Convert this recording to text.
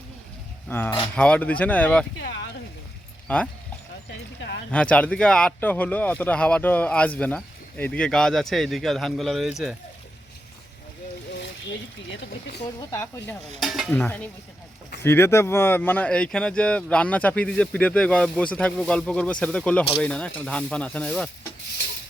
হাওয়াটা দিচ্ছে না এবার। হ্যাঁ হ্যাঁ, চারিদিকে আটটা হলো, অতটা হাওয়াটা আসবে না। এইদিকে গাছ আছে, এইদিকে ধানগুলো রয়েছে। না। ফিরেতে মানে এইখানে যে রান্না চাপিয়ে দিয়ে যে পিড়েতে বসে থাকবো, গল্প করবো, সেটা তো করলে হবেই না, না কারণ ধান ফান আছে না এবার।